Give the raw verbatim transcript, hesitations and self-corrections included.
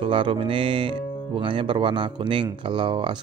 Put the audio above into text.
Sularum ini bunganya berwarna kuning, kalau.